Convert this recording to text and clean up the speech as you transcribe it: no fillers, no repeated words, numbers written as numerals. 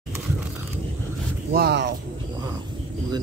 Wow. Wow.